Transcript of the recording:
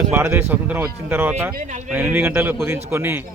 భారతదేశ స్వతంత్రం వచ్చిన తర్వాత 8 గంటలు కుదించుకొని.